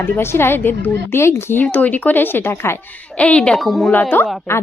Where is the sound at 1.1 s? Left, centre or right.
Left.